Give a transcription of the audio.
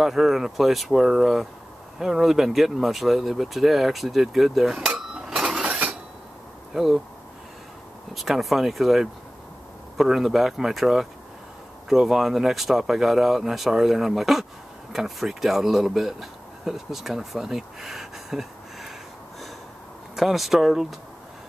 Got her in a place where I haven't really been getting much lately, but today I actually did good there. Hello. It's kind of funny because I put her in the back of my truck, drove on. The next stop I got out and I saw her there, and I'm like, kind of freaked out a little bit. It was kind of funny. Kind of startled.